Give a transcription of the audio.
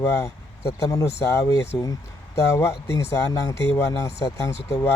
saddamanussāvesuṃ. Tāvatiṃsānaṃ devānaṃ saddaṃ sutvā